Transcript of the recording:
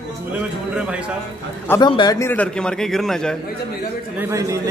झूले में झूल रहे हैं भाई साहब। अब हम बैठ नहीं रहे डर के मारे, कहीं गिर ना जाए। नहीं भाई, नहीं।